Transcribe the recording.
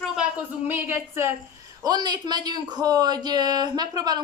Próbálkozunk még egyszer. Onnét megyünk, hogy megpróbálunk.